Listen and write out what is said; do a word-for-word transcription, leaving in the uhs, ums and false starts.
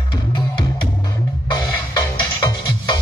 (no speech)